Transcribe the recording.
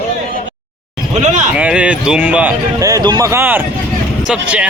আরে দুম্বা, এ দুম্বা কার? সব।